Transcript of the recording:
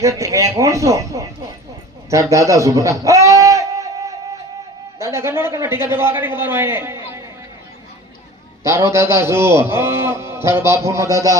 તમે કોણ છો? તાર દાદા છું બેટા. ઓય! દાદા કન્નો કન્નો ઠીકા ભેગો આગળ ખબર હોય ને. તારો દાદા છું. તારા બાપુનો દાદા.